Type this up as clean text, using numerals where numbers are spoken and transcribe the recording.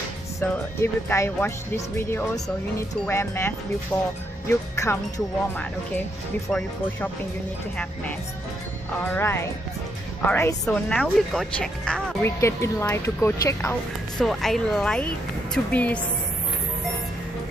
So if you guys watch this video, so you need to wear mask before you come to Walmart, okay? Before you go shopping, you need to have mask. Alright, so now we go check out. We get in line to go check out. So I like to be.